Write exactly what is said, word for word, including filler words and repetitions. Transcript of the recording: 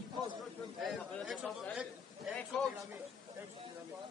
Έξω, έξω από τη γραμμή. Έξω από τη γραμμή.